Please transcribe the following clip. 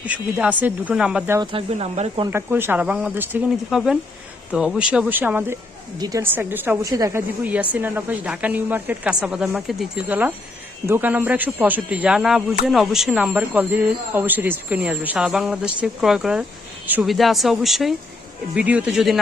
সুবিধা আছে, দুটো নাম্বার দেওয়া থাকবে, নাম্বারে কন্ট্যাক্ট করে সারা বাংলাদেশ থেকে নিতে পারবেন। তো অবশ্যই অবশ্যই আমাদের ডিটেলস অ্যাড্রেসটা অবশ্যই দেখা দিব। Yasin enterprise, Dhaka new market, কাঁচাবাজার market, দ্বিতীয় তলা, দোকান নম্বর 165। যা না বুঝেন অবশ্যই নাম্বারে কল দিয়ে অবশ্যই রিসিভ করে নিয়ে আসবে। সারা বাংলাদেশ থেকে ক্রয় করার সুবিধা আছে অবশ্যই। ভিডিওতে যদি না